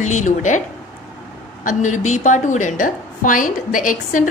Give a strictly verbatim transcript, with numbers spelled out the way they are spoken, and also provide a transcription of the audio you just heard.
Loaded. അതിനൊരു B part കൂടെ ഉണ്ട്. Find the eccentric.